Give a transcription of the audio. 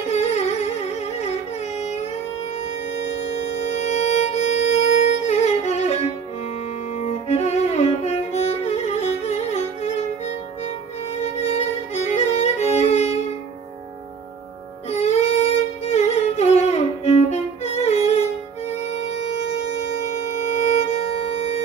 (no speech)